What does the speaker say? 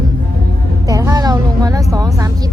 แต่ถ้าเราลงวันละสองสามคลิป